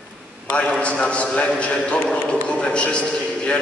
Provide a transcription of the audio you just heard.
Mając na względzie dobro duchowe wszystkich wiernych,